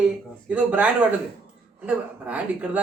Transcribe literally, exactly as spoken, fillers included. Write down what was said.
ఏదో బ్రాండ్ పడ్డది అంటే బ్రాండ్ ఇక్కడ.